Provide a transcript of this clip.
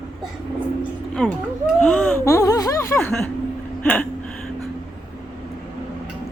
어.